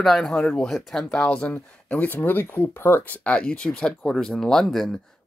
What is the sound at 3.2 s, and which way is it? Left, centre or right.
Speech, centre.